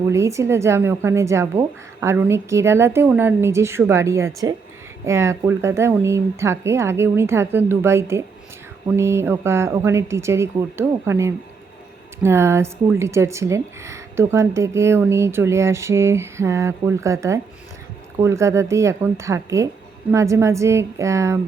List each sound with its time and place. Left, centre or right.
0.1 s speech: centre